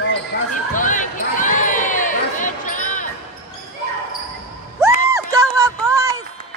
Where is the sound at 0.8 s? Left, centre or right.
Left.